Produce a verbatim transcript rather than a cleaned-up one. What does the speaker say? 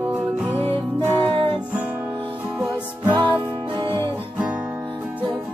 Forgiveness was brought with the